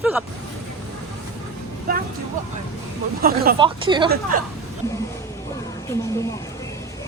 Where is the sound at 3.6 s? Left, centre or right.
Centre.